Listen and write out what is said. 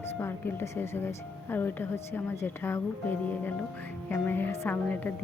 স্পার্কেলটা শেষ হয়ে গেছে। আর ওইটা হচ্ছে আমার জ্যাঠাবাবু বেরিয়ে গেল ক্যামেরার সামনেটা।